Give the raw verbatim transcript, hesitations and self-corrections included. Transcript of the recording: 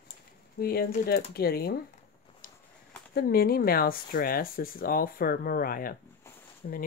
We ended up getting the Minnie Mouse dress. This is all for Mariah. The Minnie